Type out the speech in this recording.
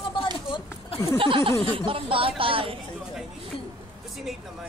Baka likot? Parang bata eh. Tapos si Nate naman.